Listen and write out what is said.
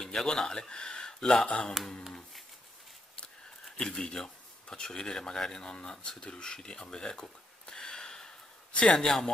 In diagonale il video. Faccio vedere, magari non siete riusciti a vedere. Ecco qui. Se andiamo